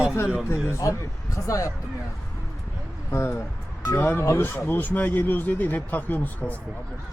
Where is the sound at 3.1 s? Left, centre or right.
Left.